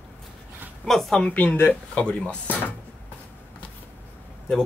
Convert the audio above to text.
まず3ピンでかぶります。で、僕